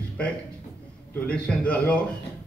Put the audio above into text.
Respect to listen the laws.